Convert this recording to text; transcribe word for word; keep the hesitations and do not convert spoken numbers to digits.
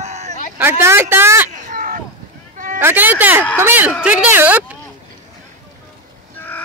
Akta, akta! Öka lite! Kom igen! Tryck nu! Upp!